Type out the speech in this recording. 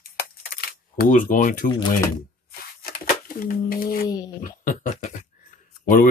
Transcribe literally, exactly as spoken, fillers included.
Who is going to win? Me. What do we